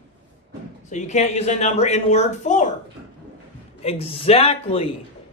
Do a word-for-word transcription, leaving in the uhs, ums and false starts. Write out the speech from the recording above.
So you can't use a number in word form. Exactly.